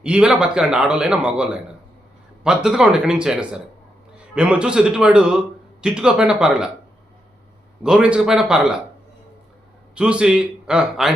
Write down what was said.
ఈ వేళ బతకాలండి, ఆడవాళ్ళైనా మగవాళ్ళైనా పద్ధతిగా ఉండి ఎక్కడి నుంచి అయినా సరే. మిమ్మల్ని చూసి ఎదుటివాడు తిట్టుకోకపోయినా పర్లా, గౌరవించకపోయినా పర్లా, చూసి ఆయన.